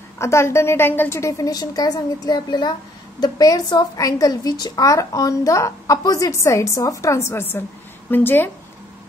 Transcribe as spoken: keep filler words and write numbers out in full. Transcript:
आता alternate अँगलची definition काय सांगितले आपल्याला? The pairs of angle which are on the opposite sides of transversal. म्हणजे.